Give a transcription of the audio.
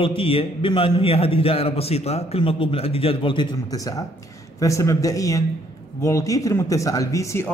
فولتية، بما انه هي هذه دائرة بسيطة، كل مطلوب من عندي إيجاد فولتية المتسعة. فهسه مبدئيا فولتية المتسعة ال VC.